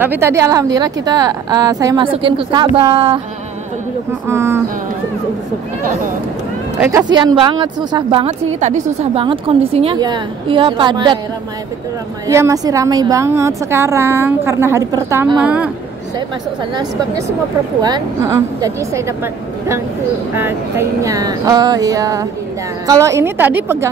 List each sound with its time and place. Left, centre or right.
0.0 s a woman's voice: centre
4.3 s a woman's voice: centre
6.8 s a woman's voice: centre
7.1 s a woman's voice: centre
8.5 s a woman's voice: right
12.3 s a woman's voice: centre
17.8 s a woman's voice: centre
20.3 s a woman's voice: centre